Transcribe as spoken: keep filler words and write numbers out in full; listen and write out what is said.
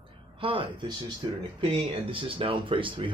Hi, this is Tutor Nick P, and this is Noun Phrase three.